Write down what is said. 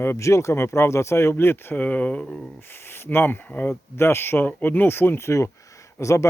Бджілками. Правда, цей обліт нам дещо одну функцію забере.